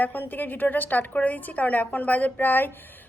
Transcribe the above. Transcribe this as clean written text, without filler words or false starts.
এখন থেকে ভিডিওটা স্টার্ট করে দিচ্ছি, কারণ এখন বাজে প্রায়